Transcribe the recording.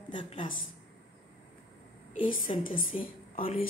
The class. এই সেন্টেন্সে always.